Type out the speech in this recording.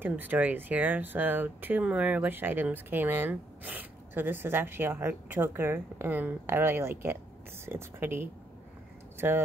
Stories here. So two more wish items came in. So this is actually a heart choker, and I really like it. It's pretty. So.